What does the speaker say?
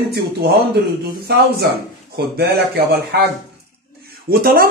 و200 و 2000. خد بالك يا أبو الحاج. وطالما.